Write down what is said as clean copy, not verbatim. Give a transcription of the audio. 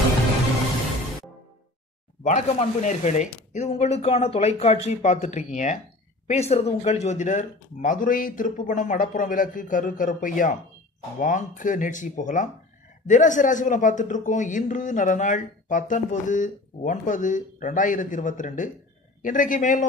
வணக்கம் அன்பு நேர்களே, இது உங்களுக்கான தொலைக்காட்சி பார்த்துட்டு இருக்கீங்க. பேசுறது உங்கள் ஜோதிடர், மதுரை திருப்புவனம் மடப்புரம் விலக்கு கருப்பையா. வாங்க நிகழ்ச்சி போகலாம். தினசரி ராசி பலன் பார்த்துட்டு இருக்கோம். இன்று நல்ல நாள் 19/9/2022. இன்றைக்கு மேல்.